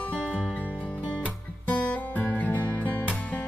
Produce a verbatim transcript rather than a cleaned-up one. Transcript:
(no speech)